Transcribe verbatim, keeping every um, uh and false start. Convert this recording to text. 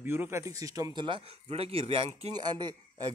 Bureaucratic system ଥିଲା, ଯେଉଁଟାକି ranking and.